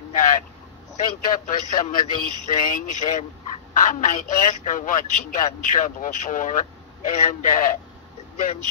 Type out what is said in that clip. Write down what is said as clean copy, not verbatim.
Think up of some of these things, and I might ask her what she got in trouble for, and then.